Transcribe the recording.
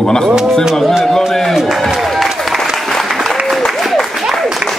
אנחנו רוצים להזמין את לוני.